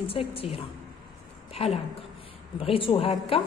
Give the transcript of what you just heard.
كثيرة بحال هكا. بغيتو هكا.